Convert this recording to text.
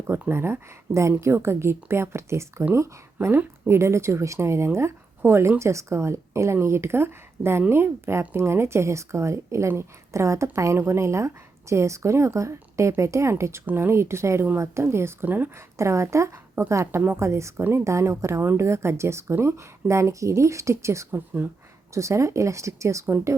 అనుకుంటున్నారా? దానికి ఒక గిఫ్ట్ పేపర్ తీసుకొని మనం వీడియోలో చూపించిన విధంగా హోల్డింగ్ చేసుకోవాలి. ఇలా నీట్గా దాన్ని ర్యాపింగ్ అనేది చేసేసుకోవాలి. ఇలా తర్వాత పైన కూడా ఇలా చేసుకొని ఒక టేప్ అయితే అంటించుకున్నాను. ఇటు సైడ్ మొత్తం చేసుకున్నాను. తర్వాత ఒక అట్టమొక్క తీసుకొని దాన్ని ఒక రౌండ్గా కట్ చేసుకొని దానికి ఇది స్టిక్ చేసుకుంటున్నాను. చూసారా, ఇలా స్టిక్ చేసుకుంటే.